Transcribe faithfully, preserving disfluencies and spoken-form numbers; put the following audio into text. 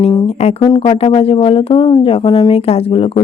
এখন কটা বাজে বলো তো? যখন আমি কাজগুলো।